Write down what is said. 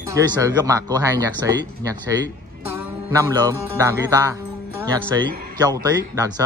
Với sự góp mặt của hai nhạc sĩ, nhạc sĩ Năm Lượm đàn guitar, nhạc sĩ Châu Tý đàn sến.